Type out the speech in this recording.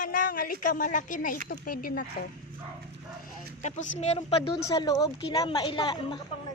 Nang, halika, malaki na ito, pwede na to. Tapos meron pa dun sa loob, kila maila.